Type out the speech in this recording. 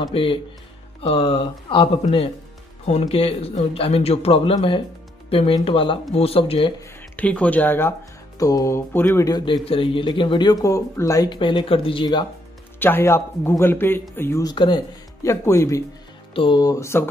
पे आप अपने फ़ोन के जो प्रॉब्लम है पेमेंट वाला वो सब जो है ठीक हो जाएगा। तो पूरी वीडियो देखते रहिए, लेकिन वीडियो को लाइक पहले कर दीजिएगा, चाहे आप गूगल पे यूज़ करें या कोई भी। तो सबका।